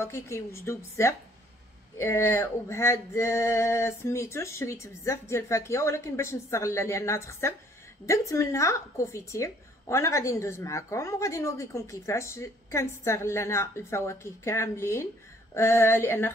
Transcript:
كيوجدوا بزاف. وبهاد سميتو شريت بزاف ديال الفاكهة، ولكن باش نستغلها لأنها تخسر درت منها confiture. وأنا غادي ندوز معكم وغادي نوريكم كيفاش كنستغل أنا الفواكه كاملين، لأن.